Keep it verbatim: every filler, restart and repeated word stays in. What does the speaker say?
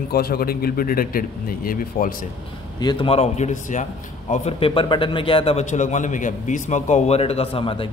Cost accounting will be deducted, नहीं, ये भी फॉल्स है। तो ये तुम्हारा ऑब्जेक्टिव से। और फिर पेपर पैटर्न में क्या आता है बच्चे लोग मालूम है क्या? बीस मार्क का ओवरहेड का सम आता है।